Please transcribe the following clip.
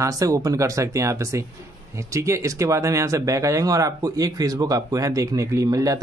से ओपन कर सकते हैं यहाँ पे से, ठीक है। इसके बाद हम यहाँ से बैक आ जाएंगे और आपको एक फेसबुक आपको यहाँ देखने के लिए मिल जाता है।